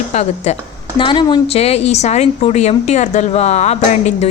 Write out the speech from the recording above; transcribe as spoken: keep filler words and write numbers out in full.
ಆಗುತ್ತೆ. ನಾನು ಮುಂಚೆ ಈ ಸಾರಿನ ಪುಡಿ ಎಮ್ ಟಿ ಆರ್ದಲ್ವಾ, ಆ ಬ್ರ್ಯಾಂಡಿಂದು.